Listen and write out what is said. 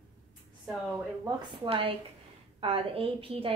So it looks like the AP